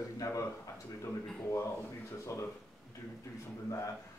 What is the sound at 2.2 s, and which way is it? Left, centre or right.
Speech, left.